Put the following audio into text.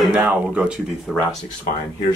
Now we'll go to the thoracic spine. Here's